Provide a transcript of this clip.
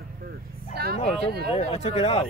Well, no, it's over there. I took it out.